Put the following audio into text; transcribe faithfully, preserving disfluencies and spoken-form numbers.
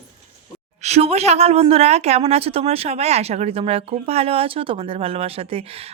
শুভ সকাল বন্ধুরা, কেমন আছো তোমরা সবাই? আশা করি তোমরা খুব ভালো আছো। তোমাদের ভালোবাসাতে।